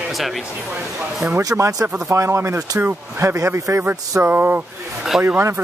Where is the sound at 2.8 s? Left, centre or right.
Right.